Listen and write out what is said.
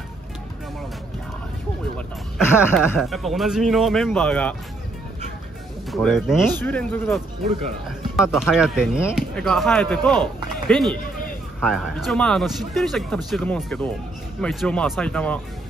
今日も呼ばれたわ。やっぱおなじみのメンバーがこれね、 2週連続だとおるから。あと颯に、颯とベニー。はいはい。一応まあ知ってる人は多分知ってると思うんですけど、まあ一応まあ埼玉。